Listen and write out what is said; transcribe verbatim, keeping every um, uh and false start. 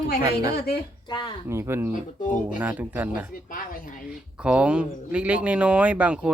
ไว้ให้เด้อติ จ้า นี่เพิ่นโอ้น่าทุกท่านนะ ของเล็กๆน้อยๆบางคน